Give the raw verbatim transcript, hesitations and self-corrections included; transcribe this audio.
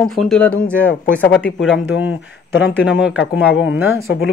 Phone tila dung je poisa pati puram dung donam tunam kakuma abong na so.